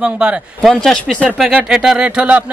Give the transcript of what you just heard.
এবং বাড়ে। 50 পিসের প্যাকেট, এটা রেট হলো আপনার।